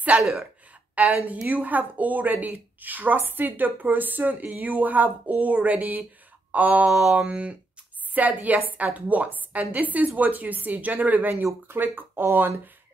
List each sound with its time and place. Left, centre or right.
0.2 s a woman's voice: centre
1.0 s a woman's voice: right
6.9 s mantra: centre
7.2 s a woman's voice: right